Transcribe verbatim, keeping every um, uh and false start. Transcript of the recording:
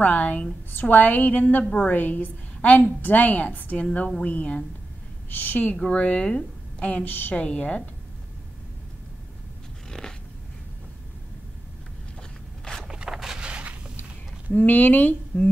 Rain, swayed in the breeze, and danced in the wind. She grew and shed many,